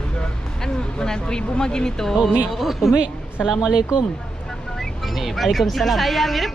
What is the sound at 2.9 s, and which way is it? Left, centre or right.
A woman's voice, centre.